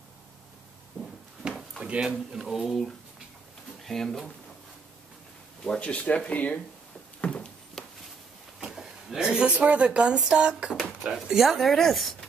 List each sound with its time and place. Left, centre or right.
1.8 s speech: centre
3.8 s speech: centre
5.7 s speech: centre
7.2 s a sound: centre
8.5 s a sound: centre
9.6 s speech: right; by 12.2 s centre